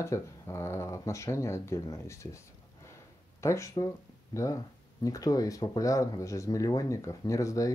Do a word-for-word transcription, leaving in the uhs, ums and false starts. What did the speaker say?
А отношения отдельно, естественно. Так что, да, никто из популярных, даже из миллионников не раздает.